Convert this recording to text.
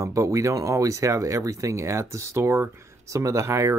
But we don't always have everything at the store. Some of the higher